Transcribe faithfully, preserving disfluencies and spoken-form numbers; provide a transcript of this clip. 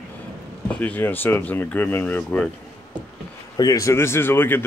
She's gonna set up some equipment real quick. Okay, so this is a look at the